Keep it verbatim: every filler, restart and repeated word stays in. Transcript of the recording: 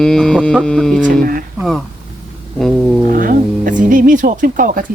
ปริศนา เออ โอ้ อ้าวกสิได้มีโชคสิบเก้ากสิ